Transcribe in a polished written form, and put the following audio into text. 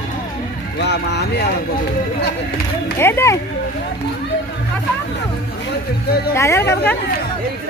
वा, मग आम्ही ए दे. दादाला का बघा.